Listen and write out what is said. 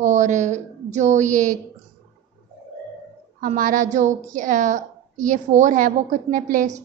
और जो ये हमारा जो ये 4 है वो कितने प्लेस।